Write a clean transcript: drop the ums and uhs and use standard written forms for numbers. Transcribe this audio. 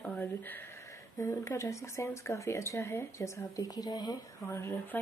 और उनका dressing sense काफ़ी अच्छा है, जैसा आप देख ही रहे हैं। और।